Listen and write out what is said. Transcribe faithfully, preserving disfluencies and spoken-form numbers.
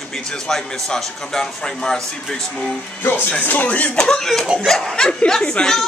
Be just like Miss Sasha. Come down to Frank Myers, see Big Smooth. Yo, same, he's burning. Oh God. Same.